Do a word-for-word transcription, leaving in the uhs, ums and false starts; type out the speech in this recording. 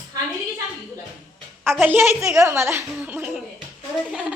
हा, मी चांगली तुला. अगं, लिहायचंय ग मला म्हणून. परत.